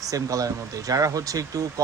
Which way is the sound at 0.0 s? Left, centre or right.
Right.